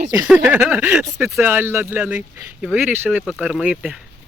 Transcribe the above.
Спеціально для них. І вирішили покормити.